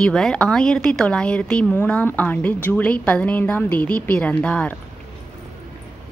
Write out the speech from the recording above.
இவர் 1903ஆம் ஆண்டு ஜூலை 15ஆம் தேதி பிறந்தார்.